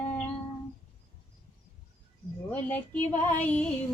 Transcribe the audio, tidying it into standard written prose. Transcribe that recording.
बोल की बाई.